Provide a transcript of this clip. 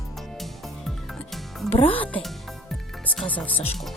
Брате, сказав Сашко,